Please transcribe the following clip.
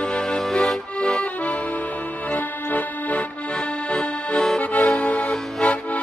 (no speech)